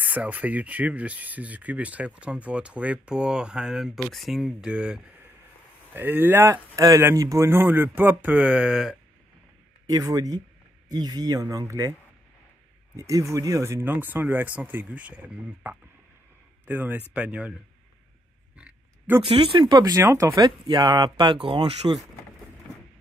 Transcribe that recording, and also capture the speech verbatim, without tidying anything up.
Ça fait YouTube, je suis Suzuki et je suis très content de vous retrouver pour un unboxing de la euh, l'amiibo non, le pop euh, Evoli, Eevee en anglais. Evoli dans une langue sans le accent aigu, je sais même pas. Peut-être en espagnol. Donc c'est juste une pop géante en fait, il n'y a pas grand chose.